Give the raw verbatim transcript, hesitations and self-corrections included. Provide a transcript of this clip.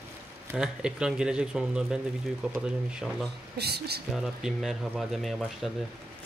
Heh, ekran gelecek sonunda. Ben de videoyu kapatacağım inşallah. Ya Rabbim, merhaba demeye başladı.